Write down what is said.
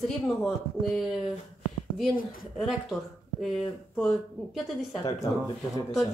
Рівного, він ректор по 50. Так, ну, то.